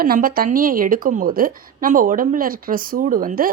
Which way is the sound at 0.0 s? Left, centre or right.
Right.